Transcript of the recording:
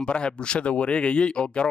Baraha bulshada wareegayay oo.